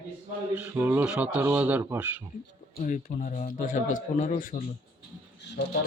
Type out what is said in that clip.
16, 17,500। ওই 15, 10 আর 5 15, 16।